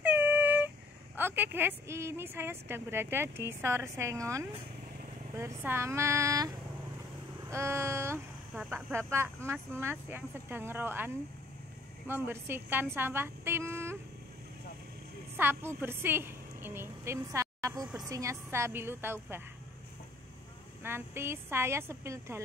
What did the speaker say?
Oke guys, ini saya sedang berada di Sorsengon bersama bapak-bapak, mas-mas yang sedang ngeroan membersihkan sampah, tim sapu bersih. Ini tim sapu bersihnya Sabilu Taubah. Nanti saya sepil dalam.